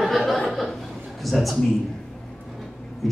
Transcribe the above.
Because that's mean.